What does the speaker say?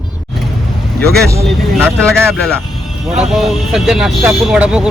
योगेश, नाश्त्याला काय आपल्याला? वडापाव. सध्या नाश्ता आपण वडापाव.